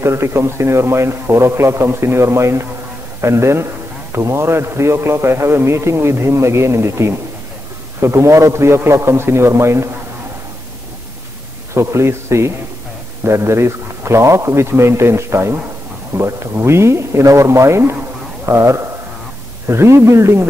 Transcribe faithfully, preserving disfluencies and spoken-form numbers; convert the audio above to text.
thirty comes in your mind, four o'clock comes in your mind, and then tomorrow at three o'clock I have a meeting with him again in the team. So tomorrow three o'clock comes in your mind. So please see that there is clock which maintains time, but we in our mind are rebuilding.